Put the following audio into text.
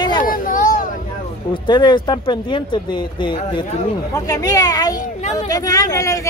Ustedes están pendientes de Tilín. Porque mire, ahí no tiene hambre, le dice.